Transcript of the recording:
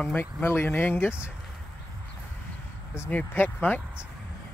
And meet Millie and Angus, his new packmates.